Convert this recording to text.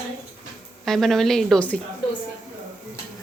काय बनवले? डोसे. डोसे.